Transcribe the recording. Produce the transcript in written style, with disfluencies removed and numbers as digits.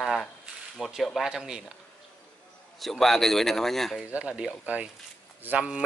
1.300.000 ạ. 1.300.000 cây duối này các bác nhá. Cây rất là điệu cây. Dăm.